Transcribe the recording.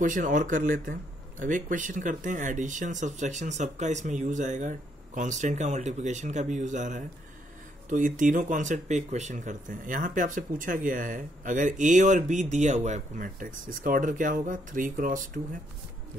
Question और कर लेते हैं। अब एक क्वेश्चन करते हैं, एडिशन सब्सट्रैक्शन सबका इसमें यूज आएगा, कांस्टेंट का मल्टीप्लिकेशन का भी यूज आ रहा है, तो ये तीनों कॉन्सेप्ट पे एक क्वेश्चन करते हैं। यहाँ पे आपसे पूछा गया है अगर ए और बी दिया हुआ है आपको मैट्रिक्स, इसका ऑर्डर क्या होगा, 3 × 2 है।